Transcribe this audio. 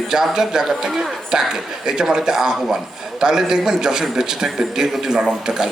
যার যার জায়গা থেকে তাকে, এটা আমার একটা আহ্বান। তাহলে দেখবেন যশোর বেঁচে থাকবে দীর্ঘদিন অনন্তকাল।